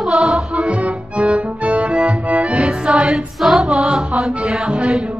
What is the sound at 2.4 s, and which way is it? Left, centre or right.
Music, centre.